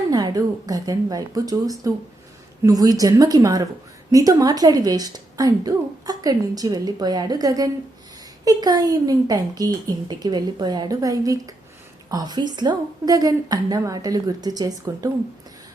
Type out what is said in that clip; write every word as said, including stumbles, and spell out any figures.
అన్నాడు గగన్ వైపు చూస్తూ. నువ్వు ఈ జన్మకి మారవు, నీతో మాట్లాడి వేస్ట్ అంటూ అక్కడి నుంచి వెళ్ళిపోయాడు గగన్. ఇక ఈవినింగ్ టైంకి ఇంటికి వెళ్ళిపోయాడు వైవిక్. ఆఫీస్లో గగన్ అన్న మాటలు గుర్తు చేసుకుంటూ.